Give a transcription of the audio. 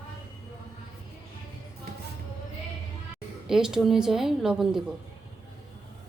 Test অনুযায়ী লবণ দেব।